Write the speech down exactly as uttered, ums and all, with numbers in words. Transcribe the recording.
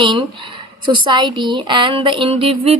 Society and the individual.